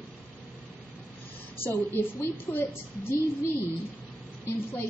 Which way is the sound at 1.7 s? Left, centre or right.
Left.